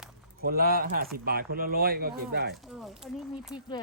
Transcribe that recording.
คนละ50 บาทคนละ100ก็เก็บได้ เอออันนี้มีพริกด้วย